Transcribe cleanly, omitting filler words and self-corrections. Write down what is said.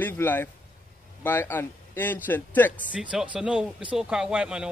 Live life by an ancient text. See, so now the so-called white man.